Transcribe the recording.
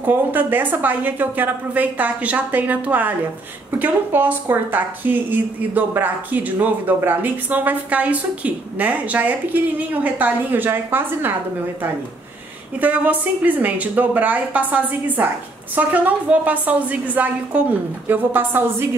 Conta dessa bainha que eu quero aproveitar, que já tem na toalha. Porque eu não posso cortar aqui e dobrar aqui de novo e dobrar ali, senão vai ficar isso aqui, né? Já é pequenininho o retalhinho, já é quase nada o meu retalhinho. Então eu vou simplesmente dobrar e passar zigue-zague. Só que eu não vou passar o zigue-zague comum, eu vou passar o zigue-zague.